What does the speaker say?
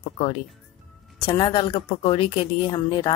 पकौड़ी। चना दाल का पकौड़ी के लिए हमने रात।